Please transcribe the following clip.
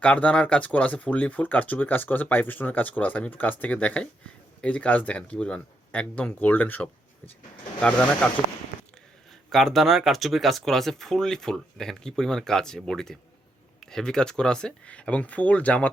কারদানার কাজ করা আছে, ফুললি ফুল কারচুপির কাজ করা আছে, পাইপ স্টোনের কাজ করা আছে। আমি একটু কাছ থেকে দেখাই, এই যে কাজ দেখেন কি পরিমাণ, একদম গোল্ডেন সব। কারদানার কারচুপির কাজ করা আছে, ফুললি ফুল। দেখেন কি পরিমাণ কাজ বডিতে, হেভি কাজ করা আছে এবং ফুল জামা।